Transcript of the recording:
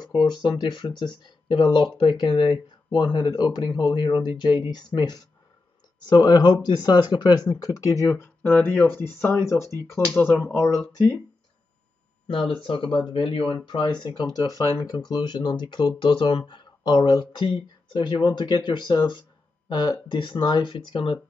Of course, some differences. You have a lockback and a one-handed opening hole here on the JD Smith. So I hope this size comparison could give you an idea of the size of the Claude Dozorme RLT. Now let's talk about value and price and come to a final conclusion on the Claude Dozorme RLT. So if you want to get yourself this knife, it's gonna